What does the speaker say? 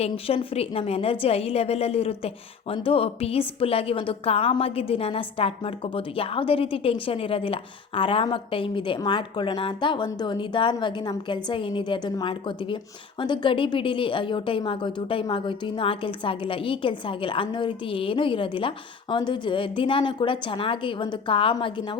Tension free, ನಮ್ಮ energy high ಲೆವೆಲಲ್ಲಿರುತ್ತೆ. ಒಂದು ಪೀಸ್ಫುಲ್ಲಾಗಿ, ಒಂದು ಕಾಮಾಗಿ ದಿನಾನ ಸ್ಟಾರ್ಟ್ ಮಾಡ್ಕೋಬೋದು. ಯಾವುದೇ ರೀತಿ ಟೆನ್ಷನ್ ಇರೋದಿಲ್ಲ. ಆರಾಮಾಗಿ ಟೈಮ್ ಇದೆ, ಮಾಡ್ಕೊಳ್ಳೋಣ ಅಂತ ಒಂದು ನಿಧಾನವಾಗಿ ನಮ್ಮ ಕೆಲಸ ಏನಿದೆ ಅದನ್ನು ಮಾಡ್ಕೋತೀವಿ. ಒಂದು ಗಡಿ ಬಿಡಿಲಿ ಅಯ್ಯೋ ಟೈಮ್ ಆಗೋಯ್ತು, ಟೈಮ್ ಆಗೋಯ್ತು, ಇನ್ನೂ ಆ ಕೆಲಸ ಆಗಿಲ್ಲ, ಈ ಕೆಲಸ ಆಗಿಲ್ಲ ಅನ್ನೋ ರೀತಿ ಏನೂ ಇರೋದಿಲ್ಲ. ಒಂದು ದಿನಾನೂ ಕೂಡ ಚೆನ್ನಾಗಿ ಒಂದು ಕಾಮಾಗಿ ನಾವು.